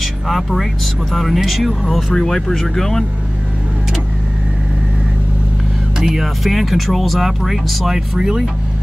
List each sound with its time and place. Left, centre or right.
0.3 s speech: centre
2.1 s speech: centre
5.9 s speech: centre